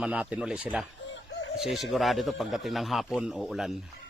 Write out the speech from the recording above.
Natin uli sila. Kasi sigurado ito pagdating ng hapon uulan.